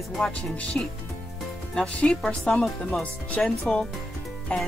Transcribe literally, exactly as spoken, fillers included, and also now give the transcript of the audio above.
Watching sheep. Now, sheep are some of the most gentle and